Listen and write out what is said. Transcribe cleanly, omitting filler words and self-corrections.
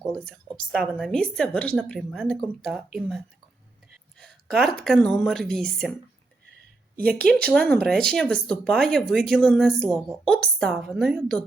Околицях. Обставина місця виражена прийменником та іменником. Картка номер 8. Яким членом речення виступає виділене слово? Обставиною,